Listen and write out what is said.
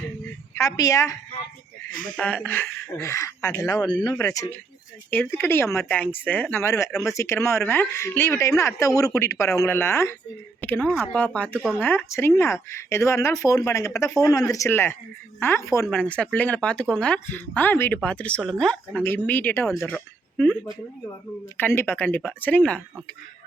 ஹாப்பியா? அதெல்லாம் ஒன்றும் பிரச்சனை இல்லை. எதுக்குடி அம்மா thanks? நான் வருவேன், ரொம்ப சீக்கிரமாக வருவேன். லீவு டைமில் அத்தை ஊருக்கு கூட்டிகிட்டு போகிறேன் உங்களெல்லாம். வைக்கணும், அப்பாவை பார்த்துக்கோங்க, சரிங்களா? எதுவாக இருந்தாலும் ஃபோன் பண்ணுங்கள். இப்போ தான் ஃபோன் வந்துருச்சுல்ல. ஃபோன் பண்ணுங்கள் சார். பிள்ளைங்களை பார்த்துக்கோங்க. வீடு பார்த்துட்டு சொல்லுங்கள், நாங்கள் இம்மீடியட்டாக வந்துடுறோம். ம், கண்டிப்பாக கண்டிப்பாக, சரிங்களா? ஓகே.